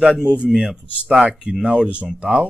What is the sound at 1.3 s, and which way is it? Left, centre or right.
Speech, right.